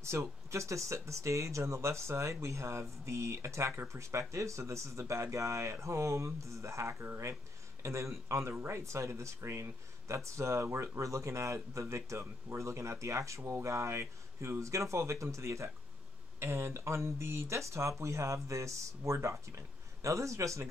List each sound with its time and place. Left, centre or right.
0.0 s speech: right